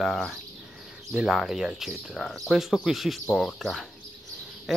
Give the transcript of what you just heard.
dell'aria, eccetera. Questo qui si sporca e